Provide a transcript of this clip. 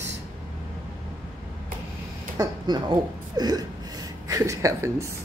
No. Good heavens.